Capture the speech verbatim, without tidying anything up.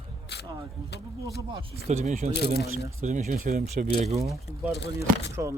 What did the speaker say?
Tak, można by było zobaczyć. sto dziewięćdziesiąt siedem, sto dziewięćdziesiąt siedem przebiegu. Bardzo niestłuczony.